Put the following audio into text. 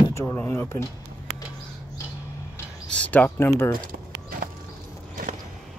The door don't open. Stock number.